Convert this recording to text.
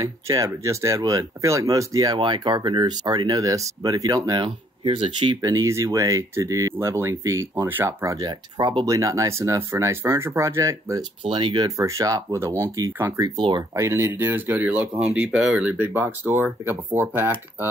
Chad with Just Add Wood. I feel like most DIY carpenters already know this, but if you don't know, here's a cheap and easy way to do leveling feet on a shop project. Probably not nice enough for a nice furniture project, but it's plenty good for a shop with a wonky concrete floor. All you need to do is go to your local Home Depot or your big box store, pick up a 4-pack